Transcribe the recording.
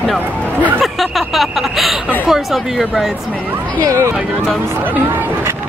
No. Of course I'll be your bridesmaid. Yay. I give it time to study.